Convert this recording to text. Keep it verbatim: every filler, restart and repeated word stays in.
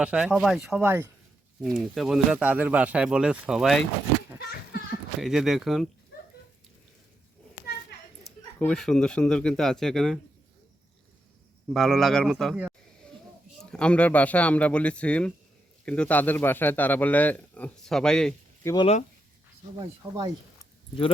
বাসায়? সবাই সবাই। হুম, তো বন্ধুরা তাদের বাসায় বলে সবাই। এই যে দেখুন, খুবই সুন্দর সুন্দর কিন্তু আছে এখানে, ভালো লাগার মতো। আমরা বাসায় আমরা বলি সিম, কিন্তু তাদের বাসায় তারা বলে সবাই। কি বলো? সবাই সবাই। জোরে।